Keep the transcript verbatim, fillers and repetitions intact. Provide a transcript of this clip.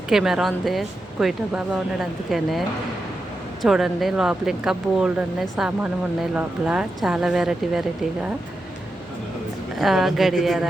Camera ఉంది, కొయిటా బాబా ఉన్నాడు అందుకనే. చూడండి లోపల ఇంకా బోల్డ్ ఉన్నాయి, సామాను ఉన్నాయి లోపల చాలా వెరైటీ వెరైటీగా. గడియార.